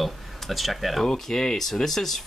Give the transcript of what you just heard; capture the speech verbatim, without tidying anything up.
Let's check that out. Okay, so this is